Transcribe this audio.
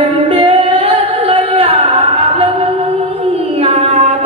Biết lấy lưng.